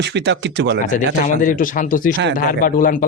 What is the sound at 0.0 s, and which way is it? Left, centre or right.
Speech, right.